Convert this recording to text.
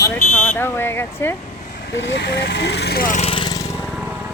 আমাদের খাওয়া দাওয়া হয়ে গেছে, বেরিয়ে পড়েছি। তো।